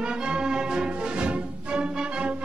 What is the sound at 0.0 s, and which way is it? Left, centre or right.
Music, centre.